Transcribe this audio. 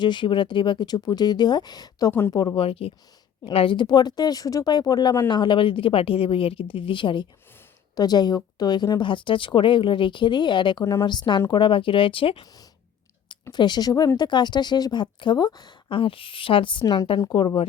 শিবরাত্রি বা কিছু পুজো যদি হয় তখন পরবো আর কি। আর যদি পড়তে সুযোগ পাই পড়লাম, আর না হলে আবার দিদিকে পাঠিয়ে দেবো আর কি, দিদি শাড়ি। তো যাই হোক, তো এখানে ভাজ টাজ করে এগুলো রেখে দিই। আর এখন আমার স্নান করা বাকি রয়েছে, ফ্রেশ ট্রেশ হবো, এমনিতে কাজটা শেষ, ভাত খাবো আর স্নান টান করবো আর।